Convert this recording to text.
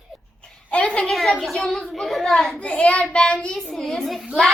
Evet arkadaşlar, videomuz bu kadardı. Eğer beğendiyseniz